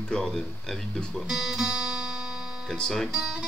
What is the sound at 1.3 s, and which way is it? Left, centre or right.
Music, centre.